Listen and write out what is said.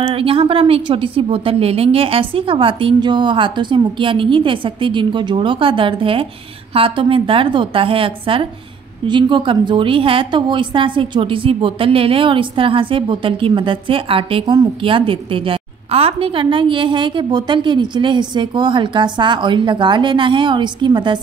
और यहाँ पर हम एक छोटी सी बोतल ले लेंगे। ऐसी ख़वातीन जो हाथों से मुकिया नहीं दे सकती, जिनको जोड़ों का दर्द है, हाथों में दर्द होता है अक्सर, जिनको कमज़ोरी है, तो वो इस तरह से एक छोटी सी बोतल ले लें और इस तरह से बोतल की मदद से आटे को मुकिया देते जाए। आपने करना यह है कि बोतल के निचले हिस्से को हल्का सा ऑयल लगा लेना है और इसकी मदद।